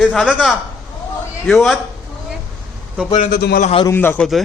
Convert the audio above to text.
हे झालं का? येऊ आत. तोपर्यंत तुम्हाला हा रूम दाखवतोय.